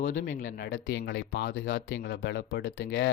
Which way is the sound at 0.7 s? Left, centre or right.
Left.